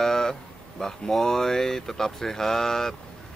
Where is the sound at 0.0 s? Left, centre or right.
Centre.